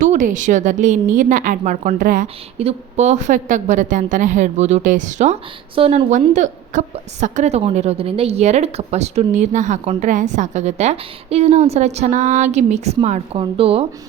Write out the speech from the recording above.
ರೇಷಿಯೋದಲ್ಲಿ ನೀರನ್ನ ಆ್ಯಡ್ ಮಾಡಿಕೊಂಡ್ರೆ ಇದು ಪರ್ಫೆಕ್ಟಾಗಿ ಬರುತ್ತೆ ಅಂತಲೇ ಹೇಳ್ಬೋದು ಟೇಸ್ಟು. ಸೊ ನಾನು 1 ಕಪ್ ಸಕ್ಕರೆ ತೊಗೊಂಡಿರೋದ್ರಿಂದ 2 ಕಪ್ಪಷ್ಟು ನೀರನ್ನ ಹಾಕ್ಕೊಂಡ್ರೆ ಸಾಕಾಗುತ್ತೆ. ಇದನ್ನು ಒಂದು ಸಲ ಚೆನ್ನಾಗಿ ಮಿಕ್ಸ್ ಮಾಡಿಕೊಂಡು.